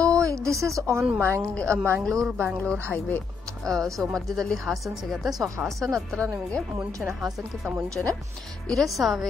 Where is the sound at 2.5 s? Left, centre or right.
Centre.